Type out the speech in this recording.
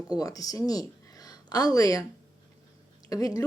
Спілкуватися. Ні. Але від